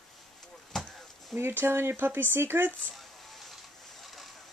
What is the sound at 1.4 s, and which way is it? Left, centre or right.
Speech, right.